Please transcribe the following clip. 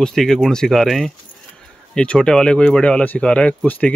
कुश्ती के गुण सिखा रहे हैं। ये छोटे वाले को ये बड़े वाला सिखा रहा है कुश्ती के।